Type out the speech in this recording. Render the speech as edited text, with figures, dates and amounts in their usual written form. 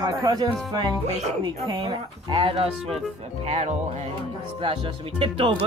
My cousin's friend basically came at us with a paddle and splashed us. We tipped over.